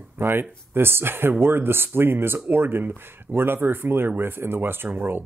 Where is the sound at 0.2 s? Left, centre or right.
Right.